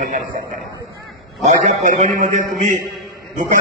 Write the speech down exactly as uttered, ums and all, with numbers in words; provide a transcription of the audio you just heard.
घालणार सरकार आहे. माझ्या परभणीमध्ये तुम्ही दुकान.